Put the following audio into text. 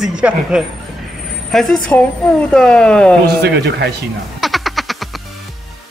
一样的，还是重复的？如果是这个就开心了。